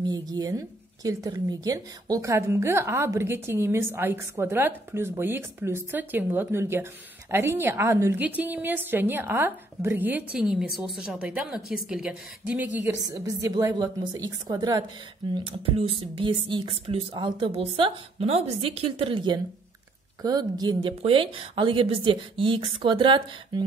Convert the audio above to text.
Келтірілмеген. Ол кәдімгі а бірге тең емес ax квадрат плюс bx плюс c тең болады нөлге. Әрине, а нөлге тең емес және а бірге тең емес. Осы жағдайда мынау кез келген. Демек, егер бізде былай болатын болса, x квадрат плюс 5x плюс 6 болса, мынау бізде келтірілген, ген деп қояйын. Ал егер бізде x квадрат.